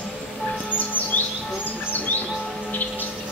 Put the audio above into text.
(no speech)